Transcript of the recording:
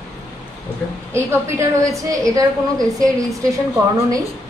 ওকে। এই পাপিটা রয়েছে, এটার কোনো কেসিআই রেজিস্ট্রেশন করানো নেই।